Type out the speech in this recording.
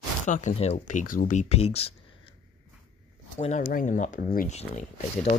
Fucking hell, pigs will be pigs. When I rang them up originally, they said, oh,